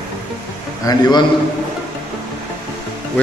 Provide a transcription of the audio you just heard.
And even we